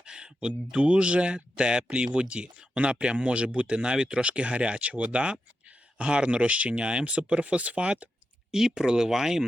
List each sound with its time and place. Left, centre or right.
0.0 s speech: centre
8.5 s speech: centre